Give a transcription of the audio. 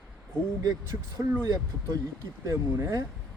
고객 측 선로에 붙어 있기 때문에.